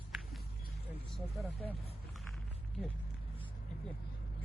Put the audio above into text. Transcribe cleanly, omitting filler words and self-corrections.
Önce sol taraftan. 1, 2.